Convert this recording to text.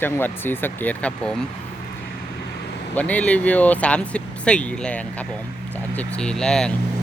จังหวัดศรีสะเกษครับผม วันนี้รีวิว 34 แรงครับผม 34 แรง